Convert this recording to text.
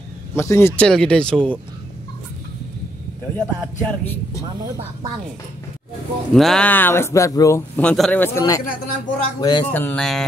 Mesti nyicil gitu esuk. Ya tak ajar ki, manuk tak tang. Nah, wis bar, Bro. Montore wis kena. Kena tenan pora aku. Wis kena.